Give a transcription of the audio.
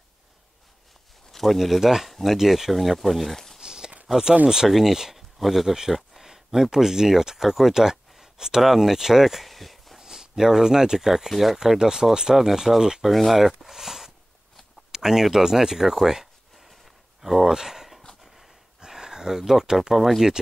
Поняли, да? Надеюсь, вы меня поняли. Останутся гнить вот это все. Ну и пусть гниет. Какой-то странный человек. Я уже, знаете как, я когда слово странный, сразу вспоминаю анекдот, знаете какой? Вот. Доктор, помогите.